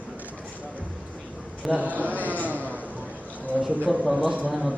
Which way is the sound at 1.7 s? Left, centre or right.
Right.